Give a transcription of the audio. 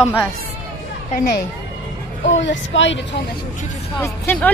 Thomas, isn't he? Or the Spider Thomas or Choo Choo Charles. Oh,